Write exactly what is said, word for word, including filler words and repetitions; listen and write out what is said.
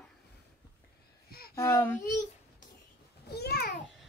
Um, Yeah.